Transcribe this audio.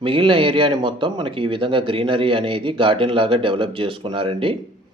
మిగిలిన ఏరియాని మొత్తం మనకి ఈ విధంగా గ్రీనరీ అనేది గార్డెన్ లాగా డెవలప్ చేసుకున్నారండి.